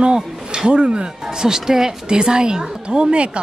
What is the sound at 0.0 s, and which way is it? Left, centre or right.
A woman's voice, centre.